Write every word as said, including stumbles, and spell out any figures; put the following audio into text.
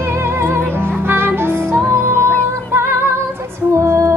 And the soul felt its worth.